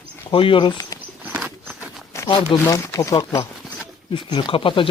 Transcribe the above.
koyuyoruz. Ardından toprakla üstünü kapatacağız.